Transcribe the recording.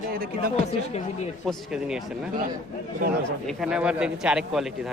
25 KG নিয়ে এসছেন না? আচ্ছা, এখানে আবার দেখছি আরেক কোয়ালিটি ধান।